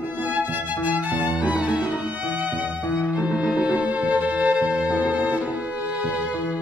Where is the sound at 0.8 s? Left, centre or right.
Right.